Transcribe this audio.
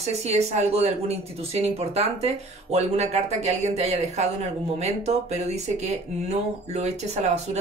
Sé si es algo de alguna institución importante o alguna carta que alguien te haya dejado en algún momento, pero dice que no lo eches a la basura.